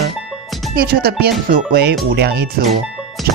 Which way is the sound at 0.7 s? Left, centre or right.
Right.